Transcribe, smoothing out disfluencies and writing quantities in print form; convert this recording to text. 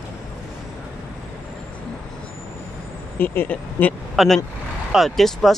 This bus.